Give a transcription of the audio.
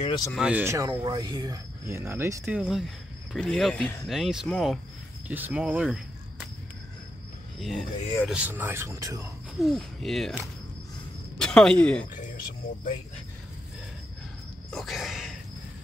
Here's a nice channel right here. Yeah, now they still look pretty healthy. They ain't small, just smaller. Yeah. Okay, yeah, this is a nice one too. Ooh, yeah. Oh yeah. Okay, here's some more bait. Okay.